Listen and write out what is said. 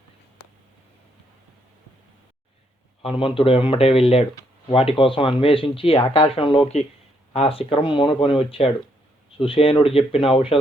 హనుమంతుడు వెంబటే వెళ్ళాడు. వాటి కోసం అన్వేషించి ఆకాశంలోకి ఆ శిఖరం మోనుకొని వచ్చాడు. సుషేణుడు చెప్పిన ఔషధ.